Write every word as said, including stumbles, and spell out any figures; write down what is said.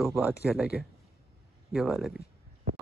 तो बात ही अलग है ये वाला भी।